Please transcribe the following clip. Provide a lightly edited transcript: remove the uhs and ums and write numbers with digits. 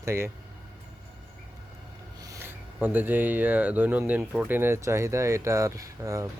থেকে। আমাদের যেই দৈনন্দিন প্রোটিনের চাহিদা, এটার।